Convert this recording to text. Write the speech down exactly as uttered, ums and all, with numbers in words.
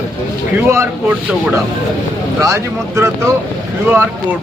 QR కోడ్తో కూడా, రాజముద్రతో QR code.